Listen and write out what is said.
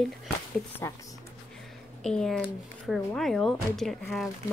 It sucks. And for a while, I didn't have